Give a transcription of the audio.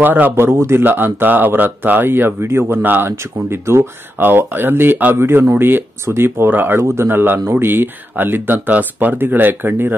ವಾರ ಬರುವುದಿಲ್ಲ ಅಂತ ಅವರ ತಾಯಿಯ ವಿಡಿಯೋವನ್ನ ಹಂಚಿಕೊಂಡಿದ್ದು, ಅಲ್ಲಿ ಆ ವಿಡಿಯೋ ನೋಡಿ ಸುದೀಪ್ ಅವರ ಅಳುವುದನ್ನೆಲ್ಲ ನೋಡಿ ಅಲ್ಲಿದ್ದಂತ ಸ್ಪರ್ಧಿಗಳೇ ಕಣ್ಣೀರ.